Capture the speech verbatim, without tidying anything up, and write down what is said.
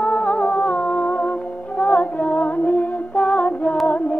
তা জানে তা জানে।